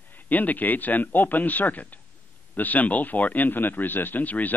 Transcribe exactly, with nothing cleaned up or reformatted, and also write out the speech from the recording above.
Indicates an open circuit. The symbol for infinite resistance resembles